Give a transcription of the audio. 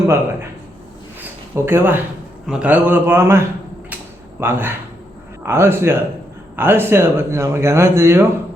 பாருங்க. ஓகேவா? நம்ம கதைக்குள்ள போகலாமா? வாங்க. அரசியலை பற்றி நமக்கு என்ன தெரியும்?